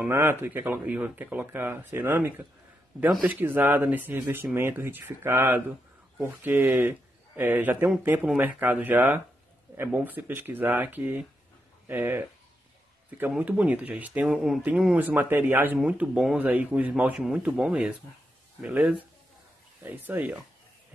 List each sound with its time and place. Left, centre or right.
0.1 s speech: right
13.4 s speech: centre
14.2 s speech: centre
15.0 s speech: right
15.8 s speech: centre